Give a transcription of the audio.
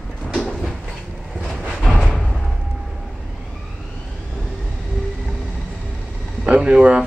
Blijf nu heel erg.